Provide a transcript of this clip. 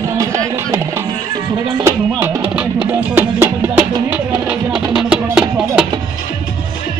सामाजिक कार्यकर्ते सूर्यकांत धुमाळ आपल्या शुभ सोहळ्यासाठी उपस्थित आहेत. दोन्ही परिवाराच्या वतीने आपलं मनपूर्वक स्वागत.